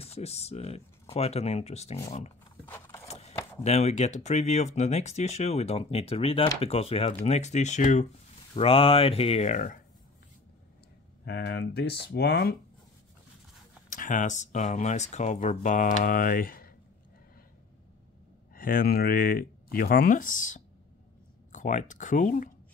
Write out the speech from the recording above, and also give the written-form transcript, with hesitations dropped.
This is quite an interesting one. Then we get a preview of the next issue. We don't need to read that because we have the next issue right here. And this one has a nice cover by Henry Johannes. Quite cool.